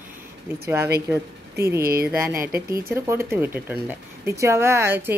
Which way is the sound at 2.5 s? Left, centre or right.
Centre.